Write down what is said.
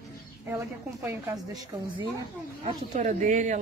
Ela que acompanha o caso deste cãozinho, a tutora dele, ela.